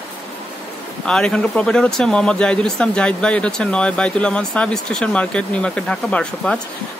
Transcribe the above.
আর এখানকার প্রপাইটার হচ্ছে মোহাম্মদ জাহিদুল ইসলাম জাহিদ ভাই। এটা হচ্ছে 9 Baitul Aman sub station market, New Market, Dhaka 1205।